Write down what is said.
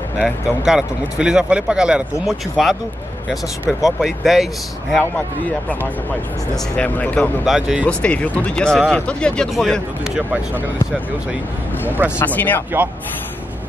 Né? Então, cara, tô muito feliz. Já falei pra galera, tô motivado que essa Supercopa aí, 10, Real Madrid, é pra nós, né, pai? Se Deus quiser, molecão. Toda humildade aí. Gostei, viu? Todo dia é seu dia. Todo dia é dia do boleiro. Todo dia, pai. Só agradecer a Deus aí. Vamos pra cima. Assim, né? Aqui, ó.